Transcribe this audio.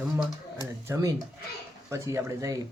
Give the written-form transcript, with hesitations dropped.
જમવા અને જમીન પછી આપણે જઈ.